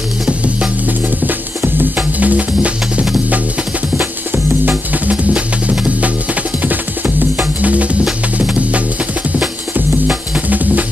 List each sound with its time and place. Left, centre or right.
1.2 s music: right
2.1 s music: right
5.1 s music: right